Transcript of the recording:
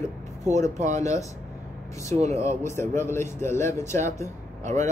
Poured upon us, pursuing what's that, Revelation, the 11th chapter. All right.